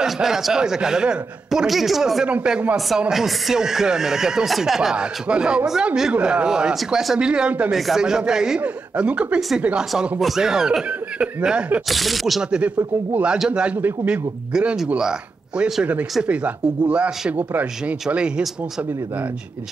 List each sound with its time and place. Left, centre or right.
0.0 s speech: centre
2.2 s speech: centre
7.7 s speech: centre
11.9 s speech: centre
12.4 s speech: centre
18.0 s speech: centre